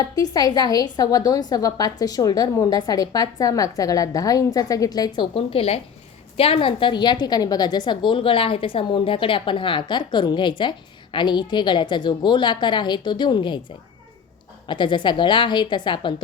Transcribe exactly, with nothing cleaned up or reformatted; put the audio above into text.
बत्तीस साईज आहे, सव्वा दोन सव्वा पाचचं शोल्डर, मोंढा साडेपाचचा, मागचा गळा दहा इंचाचा घेतलाय, चौकोन केलाय. त्यानंतर या ठिकाणी बघा, जसा गोल गळा आहे तसा मोंढ्याकडे आपण हा आकार करून घ्यायचा आहे आणि इथे गळ्याचा जो गोल आकार आहे तो देऊन घ्यायचा आहे. आता जसा गळा आहे तसा आपण तो.